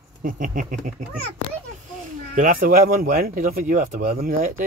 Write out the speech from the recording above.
You'll have to wear one when? You don't think you have to wear them yet, do